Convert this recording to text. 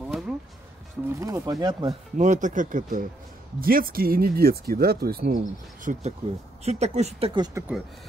Положу, чтобы было понятно. Но это как это, детский и не детский, да? То есть, ну, что это такое? Что это такое, что это такое, что это такое?